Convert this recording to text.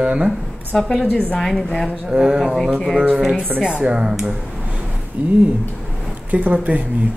Só pelo design dela já dá pra ver que é diferenciada. E o que que ela permite?